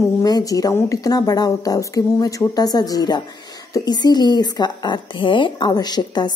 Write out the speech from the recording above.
मुंह में जीरा, ऊंट इतना बड़ा होता है, उसके मुंह में छोटा सा जीरा, तो इसीलिए इसका अर्थ है आवश्यकता।